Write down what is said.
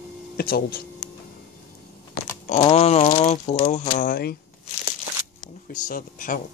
It's old. On, off, low, high. I wonder if we saw the power.